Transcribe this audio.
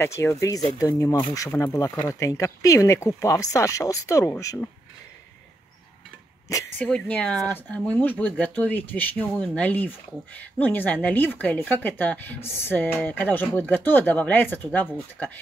Її обрізати, до не можу, щоб вона була коротенька. Півник упав, Саша, осторожно. Сегодня мой муж будет готовить вишневую наливку. Ну, не знаю, наливка или как это, когда уже будет готово, добавляется туда водка.